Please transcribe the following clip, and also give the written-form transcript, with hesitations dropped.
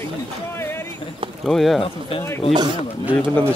Oh yeah. Nothing fancy about Even in the